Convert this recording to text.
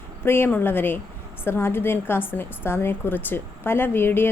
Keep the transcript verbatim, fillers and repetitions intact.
പ്രിയമുള്ളവരെ, സിറാജുദ്ദീൻ ഖാസിമി ഉസ്താദിനെക്കുറിച്ച് പല വീഡിയോ.